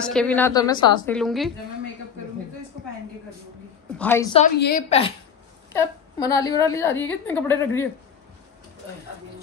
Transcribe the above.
इसके बिना तो मैं सांस नहीं लूंगी। जब मैं मेकअप करूंगी तो इसको पहन के कर लूंगी। भाई साहब ये क्या मनाली वनाली जा रही है, कितने कपड़े रख रही है।